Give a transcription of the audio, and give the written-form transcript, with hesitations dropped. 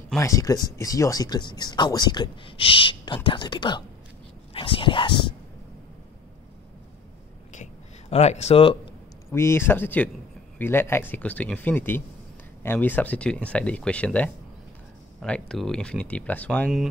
My secrets is your secrets, is our secret. Shh, don't tell the people. I'm serious. Okay. Alright, so we substitute. We let x equals to infinity, and we substitute inside the equation there. Alright, to infinity plus 1.